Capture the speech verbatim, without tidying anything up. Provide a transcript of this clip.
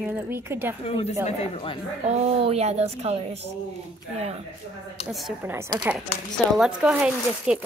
Here that we could definitely fill Oh, this is my up. favorite one. Oh yeah, those colors. Yeah, that's super nice. Okay, so let's go ahead and just get